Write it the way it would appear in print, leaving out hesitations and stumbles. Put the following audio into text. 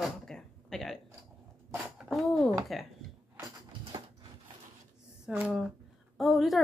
Okay, I got it. Oh, okay. So, oh, these are